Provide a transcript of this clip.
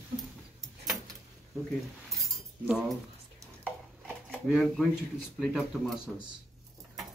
Okay, now we are going to split up the muscles.